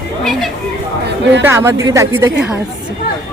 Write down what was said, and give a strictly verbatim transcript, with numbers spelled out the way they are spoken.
বউটা আমার দিকে তাকিয়ে তাকিয়ে হাসছে।